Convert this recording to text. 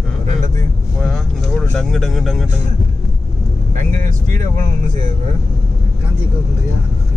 ரெண்டத்தையும். இந்த ரோடு டங்கு டங்கு டங்கு டங்கு. டங்கு ஸ்பீடாக போனால் ஒன்றும் செய்யாது. காந்தியை கவர் பண்ணுறியா?